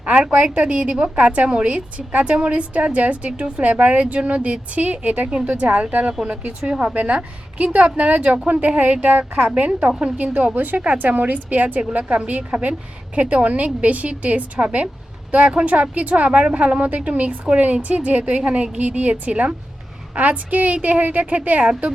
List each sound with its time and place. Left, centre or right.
0.4 s a woman's voice: right
10.5 s a woman's voice: right